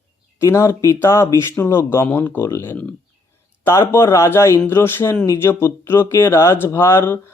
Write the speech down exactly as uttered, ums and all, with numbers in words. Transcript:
তিনার পিতা বিষ্ণুলোক গমন করলেন। তারপর রাজা ইন্দ্রসেন নিজ পুত্রকে রাজভার।